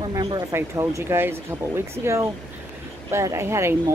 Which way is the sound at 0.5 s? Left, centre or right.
Right.